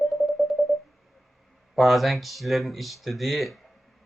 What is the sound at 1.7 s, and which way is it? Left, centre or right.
Speech, centre.